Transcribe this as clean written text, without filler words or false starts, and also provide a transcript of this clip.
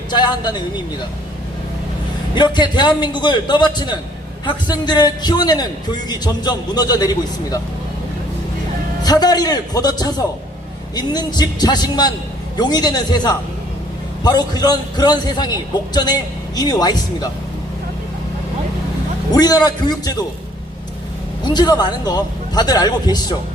짜야 한다는 의미입니다. 이렇게 대한민국을 떠받치는 학생들을 키워내는 교육이 점점 무너져 내리고 있습니다. 사다리를 걷어차서 있는 집 자식만 용이 되는 세상, 바로 그런 세상이 목전에 이미 와 있습니다. 우리나라 교육제도 문제가 많은 거 다들 알고 계시죠?